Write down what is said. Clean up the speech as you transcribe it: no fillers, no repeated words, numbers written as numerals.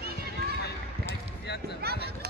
Hay confianza, vale.